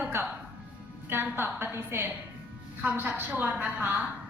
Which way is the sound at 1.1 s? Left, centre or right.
Right.